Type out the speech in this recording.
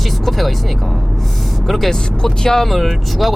6 쿠페가 있으니까 그렇게 스포티함을 추구하고.